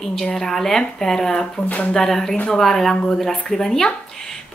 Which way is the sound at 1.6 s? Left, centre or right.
Left.